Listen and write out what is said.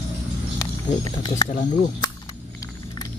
Ayo kita tes jalan dulu.